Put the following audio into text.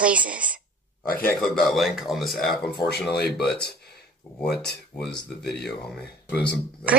Places. I can't click that link on this app, unfortunately, but what was the video, homie? It was